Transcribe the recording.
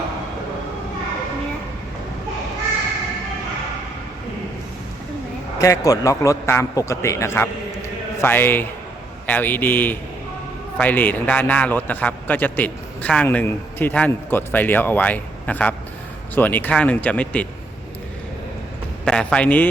แค่กดล็อกรถตามปกตินะครับ ไฟ LED ไฟหรี่ทางด้านหน้ารถนะครับ ก็จะติดข้างหนึ่งที่ท่านกดไฟเลี้ยวเอาไว้นะครับ ส่วนอีกข้างหนึ่งจะไม่ติด แต่ไฟนี้